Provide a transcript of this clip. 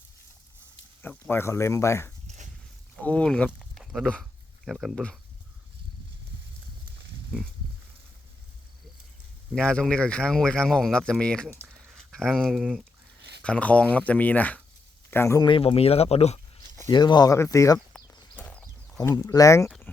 ครับปล่อยเขาเล็มไป อู้นครับมาดู ยัดกันปุ๊บ หญ้าช่วงนี้ก็ข้างห้วยข้างห้องครับจะมี ข้าง คันคลองครับจะมีนะ กลางทุ่งนี้บ่มีแล้วครับมาดู เยอะพอครับ FC ครับ ผมแรง